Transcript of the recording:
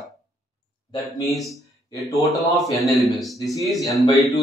That means a total of n elements. This is n by 2.